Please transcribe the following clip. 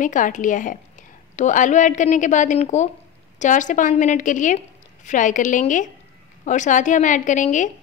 में काट लिया है। तो आलू ऐड करने के बाद इनको 4 से 5 मिनट के लिए फ्राई कर लेंगे और साथ ही हम ऐड करेंगे।